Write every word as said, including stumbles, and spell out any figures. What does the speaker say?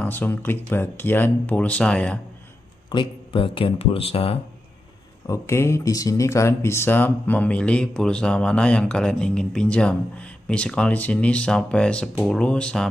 Langsung klik bagian pulsa ya. Klik bagian pulsa. Oke, di sini kalian bisa memilih pulsa mana yang kalian ingin pinjam. Misalkan di sini sampai sepuluh.